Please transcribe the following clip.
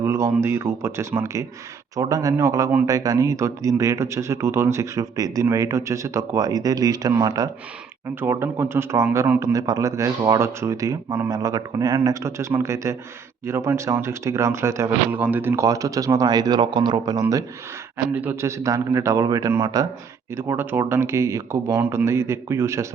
అవైలబుల్గా ఉంది. ఈ రూప్ వచ్చేసి మనకి చూడడానికి అన్నీ ఒకలాగా ఉంటాయి, కానీ దీని రేట్ వచ్చేసి 2650. దీని వెయిట్ వచ్చేసి తక్కువ, ఇదే లీస్ట్ అనమాట. అండ్ చూడడానికి కొంచెం స్ట్రాంగ్గా ఉంటుంది, పర్లేదు గైస్, వాడచ్చు ఇది మనం మెల్ల కట్టుకుని. అండ్ నెక్స్ట్ వచ్చేసి మనకైతే 0.760 గ్రామ్స్లో అయితే అవైలబుల్గా ఉంది. దీని కాస్ట్ వచ్చేసి మాత్రం 5100 రూపాయలు ఉంది. అండ్ ఇది వచ్చేసి దానికంటే డబల్ వెయిట్ అనమాట. ఇది కూడా చూడడానికి ఎక్కువ బాగుంటుంది, ఇది ఎక్కువ యూజ్ చేస్తారు.